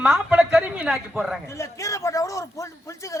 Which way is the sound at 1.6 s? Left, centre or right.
Left.